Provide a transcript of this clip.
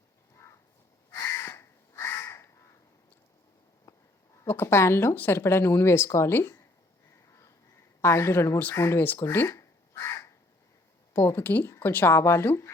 ఒక ప్యాన్లో సరిపడా నూనె వేసుకోవాలి. ఆయిల్ 2-3 స్పూన్లు వేసుకోండి. పోపుకి కొంచెం ఆవాలు,